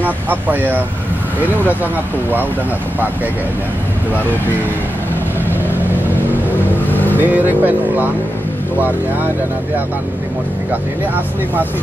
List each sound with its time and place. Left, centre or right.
0.0 s speech: right
6.9 s vehicle: left
7.2 s speech: right